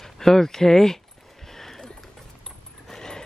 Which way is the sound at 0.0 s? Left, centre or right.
Centre.